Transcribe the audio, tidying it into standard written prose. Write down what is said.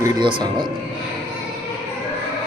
വീഡിയോസാണ്.